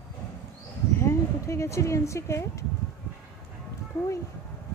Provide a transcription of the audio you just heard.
হ্যাঁ, কোথায় গেছে রিয়ান্সি ক্যাট? কই?